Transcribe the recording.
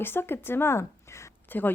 시작했지만 제가.